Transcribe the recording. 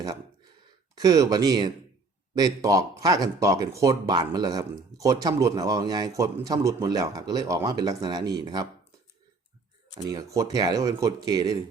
ครับ คือวันนี้ ได้ตอกผ้ากันตอกกันโคตรบานหมดแล้วครับโคตรชำรุดนะว่าไงโคตรชำรุดหมดแล้วครับ ก็เลยออกมาเป็นลักษณะนี้นะครับ อันนี้ก็โคตรแท้เลยว่าเป็นโคตรเกได้.